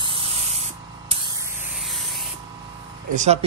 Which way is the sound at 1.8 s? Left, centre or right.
Centre.